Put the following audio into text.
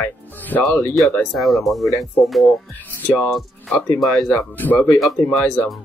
Đó là lý do tại sao là mọi người đang FOMO cho Optimism, bởi vì Optimism.